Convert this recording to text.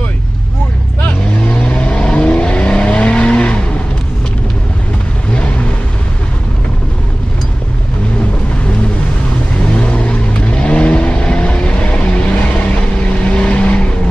2, 1, start!